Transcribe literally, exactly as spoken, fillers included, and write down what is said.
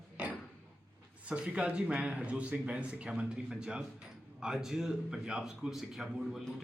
ست شری اکال جی، میں ہرجوت سنگھ بینس، سکھیا منتری پنجاب۔ اج پنجاب سکول سکھیا بورڈ ولوں۔